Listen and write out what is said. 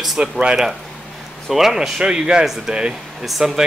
Slip right up. So what I'm going to show you guys today is something.